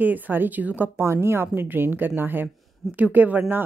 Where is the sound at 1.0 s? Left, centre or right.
Right.